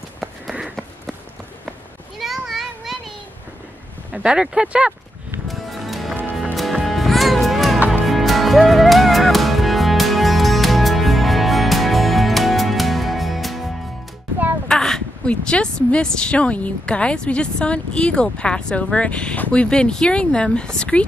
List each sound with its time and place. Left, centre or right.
0.2 s run: centre
2.1 s child singing: centre
4.1 s speech: centre
5.5 s music: centre
14.7 s a sound: centre
15.2 s a woman's voice: left